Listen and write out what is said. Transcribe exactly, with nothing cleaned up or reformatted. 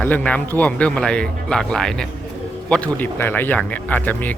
เรื่องน้ำท่วมเรื่องอะไรหลากหลายเนี่ย วัตถุดิบหลาย ๆ อย่างเนี่ยอาจจะมี